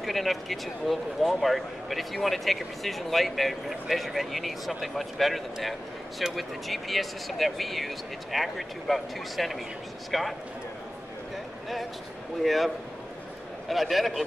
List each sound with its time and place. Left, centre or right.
0.0 s speech: centre
12.4 s speech: centre